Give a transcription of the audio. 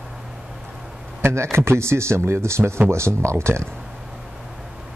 And that completes the assembly of the Smith & Wesson Model 10.